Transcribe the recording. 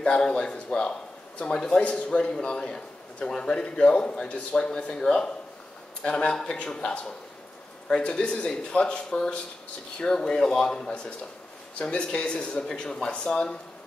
Battery life as well. So my device is ready when I am. And so when I'm ready to go, I just swipe my finger up and I'm at picture password. Right, so this is a touch first, secure way to log into my system. So in this case, this is a picture of my son.